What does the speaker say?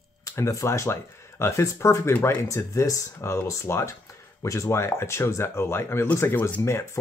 And the flashlight fits perfectly right into this little slot, which is why I chose that Olight. I mean, it looks like it was meant